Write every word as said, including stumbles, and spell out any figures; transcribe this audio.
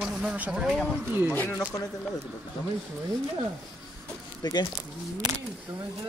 No nos atrevíamos. Oye. Aquí no nos conecten la No me suena. ¿De qué? Sí, esto me.